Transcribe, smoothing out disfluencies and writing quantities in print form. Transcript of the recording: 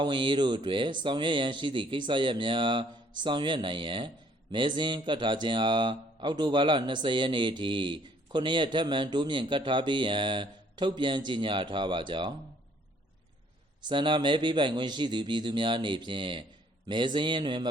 ဝင်ရေးတို့အတွက် ဆောင်ရွက်ရန်ရှိသည့်ကိစ္စရပ်များ ဆောင်ရွက်နိုင်ရန် မဲစာရင်းကပ်ထားခြင်းအား အောက်တိုဘာလ 20 ရက်နေ့အထိ 7 ရက်ထပ်မံတိုးမြှင့်ကပ်ထားပေးရန် ထုတ်ပြန်ကြေညာထားပါကြောင်း။ ဆန္ဒမဲပေးပိုင်ခွင့်ရှိသူပြည်သူများအနေဖြင့် မဲစာရင်းတွင်မ